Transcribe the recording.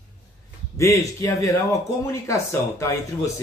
Veja que haverá uma comunicação, tá, entre você.